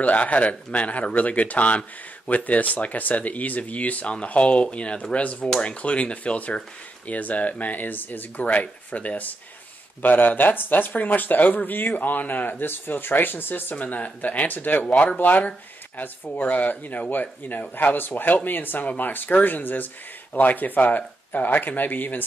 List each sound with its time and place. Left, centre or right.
0.0 s speech: left